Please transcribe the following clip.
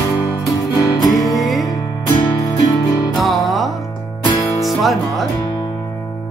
D, A, zweimal.